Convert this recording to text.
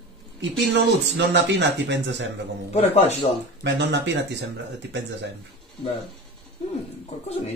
I pinnoluzzi, nonna Pina ti pensa sempre comunque. Pure qua ci sono. Beh, nonna Pina ti pensa sempre. Beh. Qualcosa mi